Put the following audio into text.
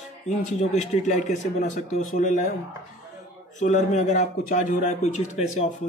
इन चीज़ों को street light कैसे बना सकते हो, सोलर में अगर आपको चार्ज हो रहा है कोई चीज़ तो कैसे ऑफ हो।